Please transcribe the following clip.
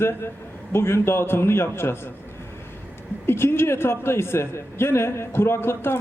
Bugün dağıtımını yapacağız. İkinci etapta ise gene kuraklıktan